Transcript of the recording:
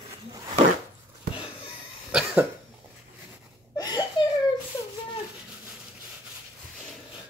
It hurts so bad.